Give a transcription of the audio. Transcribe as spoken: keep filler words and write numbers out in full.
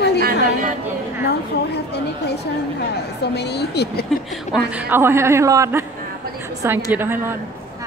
น้องเขา have any question ค่ะ So many. โอ้เอาให้ให้รอดนะภาษาอังกฤษเอาให้รอด。